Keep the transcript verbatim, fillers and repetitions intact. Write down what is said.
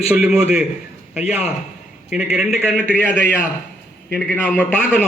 சொல்லும்போது, ஐயா எனக்கு ரெண்டு கண்ணு தெரியாது ஐயா, எனக்கு நான் உம்மை பார்க்கணும்.